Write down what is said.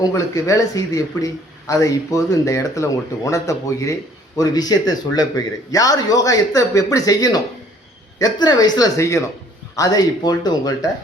உங்களுக்கு வேலை செய்து எப்படி, அதை இப்போது இந்த இடத்துல உங்கள்கிட்ட உணர்த்த போகிறேன். ஒரு விஷயத்தை சொல்ல போகிறேன். யார் யோகா எப்படி செய்யணும், எத்தனை வயசில் செய்யணும், அதை இப்பொழுது உங்கள்கிட்ட.